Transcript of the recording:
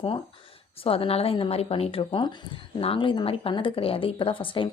So அதனால தான் இந்த மாதிரி பண்ணிகிட்ருக்கோம். நாங்களும் இந்த மாதிரி பண்ணது கிடையாது, இப்போ தான் ஃபஸ்ட் டைம்.